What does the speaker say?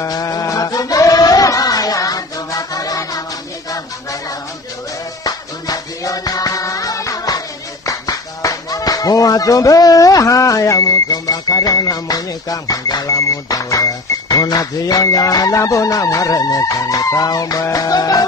Muatsumbe haya mutsumba kare na munyika mwangala mudzo we. Munadzionya lambu na mwaremesa ni saumwe.